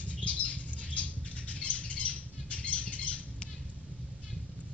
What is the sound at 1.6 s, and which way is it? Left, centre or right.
Squawk, left.